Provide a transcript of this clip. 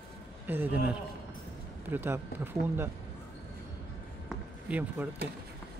Es de temer. Pelota profunda, bien fuerte.